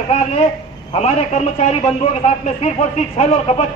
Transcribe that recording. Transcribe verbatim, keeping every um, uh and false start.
सरकार ने हमारे कर्मचारी बंधुओं के साथ में सिर्फ और सिर्फ छल और कपट।